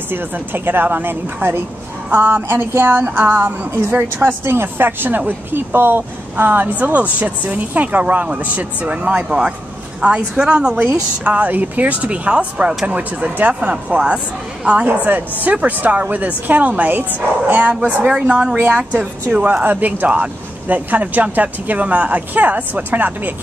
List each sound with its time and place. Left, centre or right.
0.1 s a woman's voice: right; by 14.9 s centre
15.0 s speech: right
17.8 s a woman's voice: centre
18.6 s speech: right